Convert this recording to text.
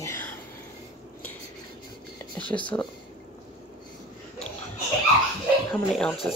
It's just a, how many ounces?